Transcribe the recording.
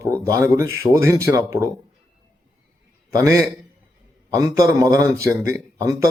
దాని గురించి శోధించినప్పుడు తనే అంతర్మథనం చెంది.